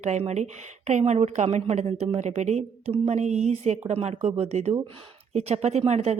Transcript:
Try ಮಾಡಿ, try ಮಾಡಿಬಿಟ್ಟು comment ಮಾಡೋದಂತೂ ಮರಿಬೇಡಿ. ತುಂಬಾ ಈಸಿಯಾಗಿ ಕೂಡ ಮಾಡ್ಕೋಬೋದು ಇದು. ಈ ಚಪಾತಿ ಮಾಡಿದಾಗ.